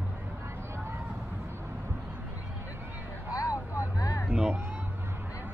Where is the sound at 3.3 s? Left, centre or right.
Left.